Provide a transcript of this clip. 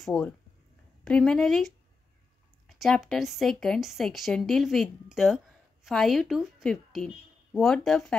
4. Preliminary chapter second section deal with the 5 to 15. What the